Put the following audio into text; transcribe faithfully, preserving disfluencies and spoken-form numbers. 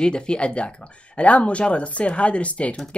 في الذاكرة. الآن مجرد تصير هذه ال statement.